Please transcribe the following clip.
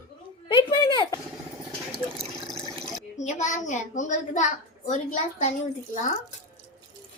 Wait பண்ணுங்க. இங்க பாருங்க, உங்களுக்கு தான் ஒரு கிளாஸ் தண்ணி ஊத்திக்கலாம்.